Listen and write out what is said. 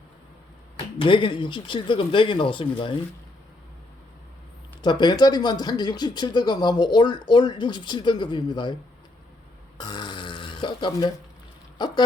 4개, 67등급 4개 나왔습니다. 자, 100원짜리만 한 개 67등급 나오면 올 67등급입니다. 아깝네.